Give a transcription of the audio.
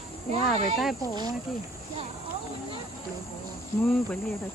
ว่าไปใต้โพที่ มือไปเลยไป